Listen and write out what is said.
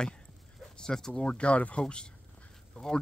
Saith the Lord God of hosts. The Lord.